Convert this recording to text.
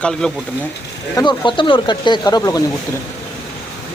1/4 kilo போட்டுருங்க. தம்பி, ஒரு கொத்தமல்லி ஒரு கட்டு, கருவேப்பிலை கொஞ்சம் கொடுத்துரு.